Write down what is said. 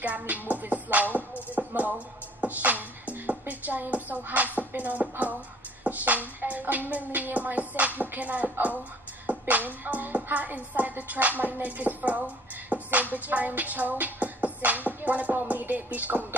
Got me moving slow motion. Bitch, I am so high, sipping on potion. A million in my safe, you cannot open. Hot inside the trap, my neck is frozen. Bitch, I am chosen. Run up on me, that bitch gon' die.